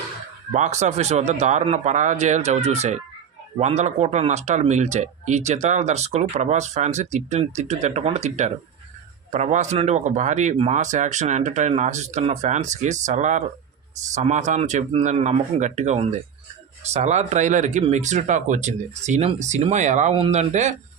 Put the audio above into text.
Box office వద్ద దారుణ పరాజయాలు చవిచూశాయి. వందల కోట్ల నష్టాలు మిగిల్చాయి. ఈ చిత్రాల దర్శకులు ప్రభాస్ ఫ్యాన్స్ తిట్టిన తిట్టు తిట్టకుండా తిట్టారు. ప్రభాస్ నుండి ఒక భారీ mass action entertainer ఆశిస్తున్న ఫ్యాన్స్కి సలార్ సమాధానం చెబుతుందనే నమ్మకం గట్టిగా ఉంది. సలార్ ట్రైలర్కి మిక్స్డ్ టాక్ వచ్చింది. సినిమా ఎలా ఉందంటే.